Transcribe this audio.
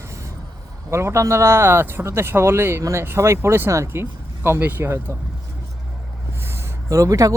গল্পটা আপনারা ছোটোতে সকলে মানে সবাই পড়েছেন আর কি, কম বেশি হয়তো। রবি ঠাকুর।